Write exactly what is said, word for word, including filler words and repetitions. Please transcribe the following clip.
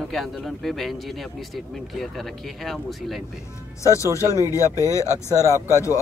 के आंदोलन पे बहन जी ने अपनी स्टेटमेंट क्लियर कर रखी है, हम उसी लाइन पे हैं। Sir, social media पे अक्सर आपका जो।